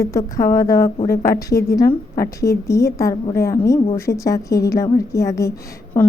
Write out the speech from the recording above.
তো খাওয়া দাওয়া করে পাঠিয়ে দিলাম। পাঠিয়ে দিয়ে তারপরে আমি বসে চা খেয়ে নিলাম আর কি আগে। কোনো।